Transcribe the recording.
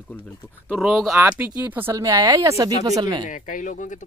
बिल्कुल बिल्कुल। तो रोग आप ही की फसल में आया है या सभी फसल में? कई लोगों के तो।